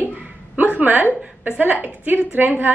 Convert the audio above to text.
مخمل، بس هلا كتير ترند.